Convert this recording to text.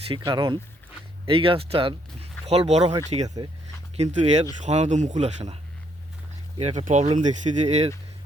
কারণ এই গাছটার ফল বড় হয় ঠিক আছে, কিন্তু এর সময় মতো মুকুল আসে না। এর একটা প্রবলেম দেখছি যে এর